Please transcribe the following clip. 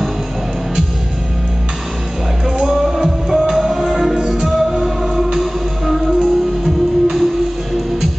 Like a waterfall.